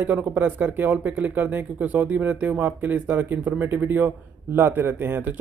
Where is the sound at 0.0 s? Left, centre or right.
Centre.